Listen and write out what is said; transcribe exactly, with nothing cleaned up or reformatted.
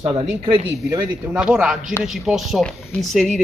L'incredibile, vedete, una voragine, ci posso inserire.